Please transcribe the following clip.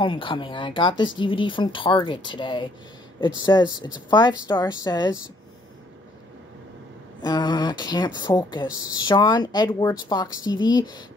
Homecoming. I got this DVD from Target today. It says, it's a 5-star, says, can't focus. Sean Edwards, Fox TV.